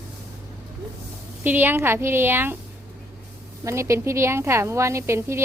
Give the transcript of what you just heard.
พี่เลี้ยงค่ะ พี่เลี้ยง วันนี้เป็นพี่เลี้ยงค่ะ เมื่อวานนี้เป็นพี่เลี้ยง